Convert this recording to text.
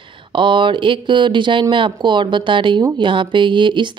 और एक डिज़ाइन मैं आपको और बता रही हूँ, यहाँ पे ये इस